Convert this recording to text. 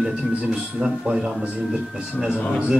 Milletimizin üstünden bayrağımızı indirtmesin, ezanımızı.